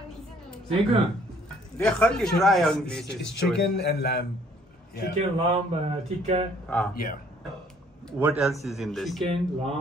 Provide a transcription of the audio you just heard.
زين. ليه خلي try انجليزي. It's chicken and lamb. Yeah. Chicken, lamb, tikka. Yeah. What else is in this? Chicken, lamb.